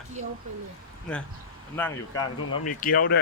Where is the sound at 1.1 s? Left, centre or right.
Centre.